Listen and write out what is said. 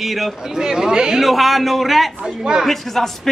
Eater. You know how I know that? Bitch, cause I spit.